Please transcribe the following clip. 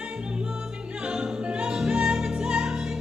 Ain't no movie, no, no fairy tale.